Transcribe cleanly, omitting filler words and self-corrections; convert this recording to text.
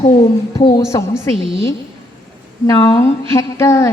ภูมิภูสมศรี น้องแฮกเกอร์